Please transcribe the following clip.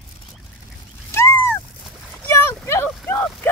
No, no, no.